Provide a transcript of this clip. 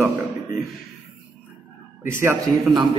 Lock कर दीजिए। इसे आप चाहिए तो नाम।